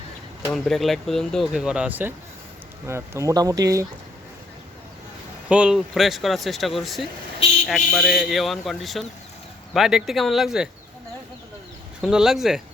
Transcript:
তখন break light পর্যন্ত ওকে করা আছে। তো মোটামুটি ফুল ফ্রেশ করার চেষ্টা করছি, একবারে A1 condition. ভাই, দেখতে কেমন লাগছে? সুন্দর লাগছে।